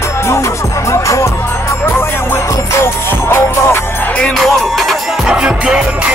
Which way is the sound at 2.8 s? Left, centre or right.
Left.